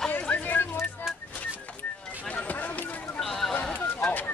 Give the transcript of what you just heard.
Is there any more stuff?